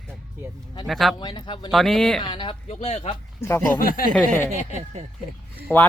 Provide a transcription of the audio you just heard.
นะครับ ไว้นะครับ ตอนนี้ มานะครับ ยกเลิกครับ ครับผม หวาน